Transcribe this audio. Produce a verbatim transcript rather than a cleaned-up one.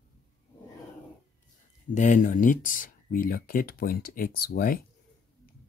Then on it, we locate point X Y.